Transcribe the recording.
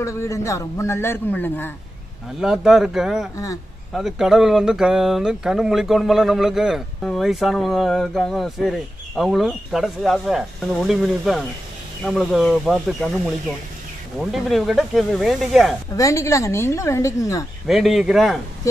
வீடு இருந்தா ரொம்ப நல்லா இருக்கும் இல்லைங்க? நல்லா தான் இருக்கு. அது கடவுள் வந்து கண்ணு முழிக்கணுமெல்லாம் நம்மளுக்கு. வயசானவங்க இருக்காங்க, சரி அவங்களும் கடைசி ஆசை அந்த ஒண்டி முனியப்பன் நம்மளுக்கு பார்த்து கண்ணு முழிக்கணும். ஒண்டி முனியப்பன் கிட்ட வேண்டிக்கலாங்க, நீங்களும் வேண்டிக்குங்க. வேண்டிக்கிறேன்.